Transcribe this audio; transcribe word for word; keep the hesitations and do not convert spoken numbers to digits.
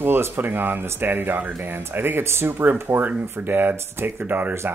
School is putting on this daddy-daughter dance. I think it's super important for dads to take their daughters out.